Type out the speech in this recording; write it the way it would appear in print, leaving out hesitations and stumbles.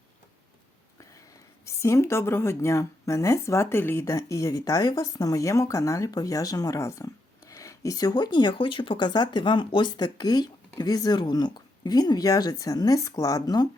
Всім доброго дня! Мене звати Ліда і я вітаю вас на моєму каналі Пов'яжемо разом. І сьогодні я хочу показати вам ось такий візерунок. Він в'яжеться нескладно.